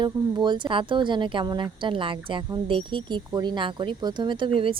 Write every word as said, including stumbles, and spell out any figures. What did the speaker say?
এরকম বলছে, তাতেও যেন কেমন একটা লাগছে। এখন দেখি কি করি না করি। প্রথমে তো ভেবেছি।